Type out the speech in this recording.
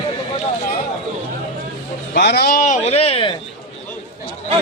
ಬಾರೋ ಒಲೆ.